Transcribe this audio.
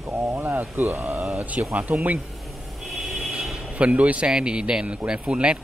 Có là cửa chìa khóa thông minh. Phần đuôi xe thì đèn của đèn full LED.